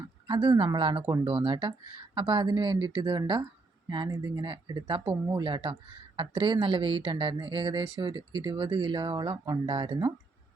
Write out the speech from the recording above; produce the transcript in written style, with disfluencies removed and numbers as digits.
അത് നമ്മളാണ് കൊണ്ടുപോകുന്നത് കേട്ടോ. അപ്പോൾ അതിന് വേണ്ടിയിട്ട് ഇത് കണ്ടോ, ഞാനിതിങ്ങനെ എടുത്താൽ പൊങ്ങൂല കേട്ടോ. അത്രയും നല്ല വെയിറ്റ് ഉണ്ടായിരുന്നു. ഏകദേശം ഒരു 20 കിലോയോളം ഉണ്ടായിരുന്നു.